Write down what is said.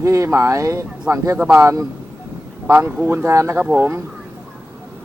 ที่หมายฝั่งเทศบาล บางพูนแทนนะครับผม